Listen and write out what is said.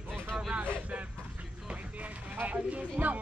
No.